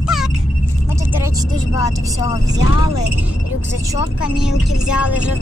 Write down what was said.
Так. Ми тут, до речі, дуже багато всього взяли. Рюкзачок Камілки взяли вже.